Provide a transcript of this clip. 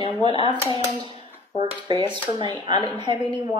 Now what I found worked best for me, I didn't have any